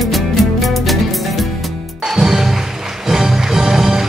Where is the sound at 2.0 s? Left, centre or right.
Centre.